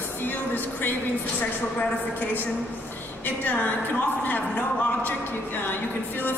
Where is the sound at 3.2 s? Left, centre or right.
Left.